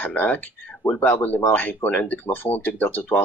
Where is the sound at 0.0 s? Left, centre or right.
Left.